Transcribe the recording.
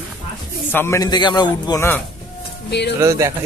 Submarine থেকে আমরা উঠবো না, সেটা তো দেখা।